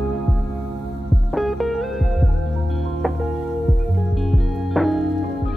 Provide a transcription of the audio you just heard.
(no speech)